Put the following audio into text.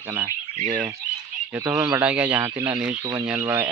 ᱠᱟᱱᱟ ᱡᱮ ᱡᱚᱛᱚ ᱦᱚᱲ ᱵᱚᱱ ᱵᱟᱰᱟᱭ ᱜᱮᱭᱟ, ᱡᱟᱦᱟᱸ ᱛᱤᱱᱟᱹᱜ ᱱᱤᱭᱩᱡᱽ ᱠᱚᱵᱚᱱ ᱧᱮᱞ ᱵᱟᱲᱟᱭᱮᱫᱼᱟ᱾